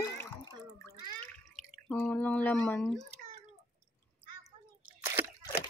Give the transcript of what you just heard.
Walang laman.